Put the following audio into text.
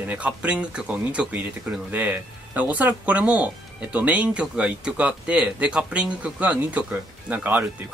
ね、カップリング曲を2曲入れてくるので、おそらくこれも、メイン曲が1曲あって、で、カップリング曲が2曲なんかあるっていう。